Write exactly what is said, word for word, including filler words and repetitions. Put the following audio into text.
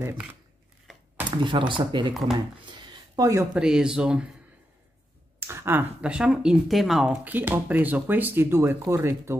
Vi farò sapere com'è. Poi ho preso, ah, lasciamo in tema occhi, ho preso questi due correttori.